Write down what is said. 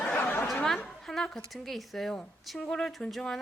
하지만 하나 같은 게 있어요. 친구를 존중하는.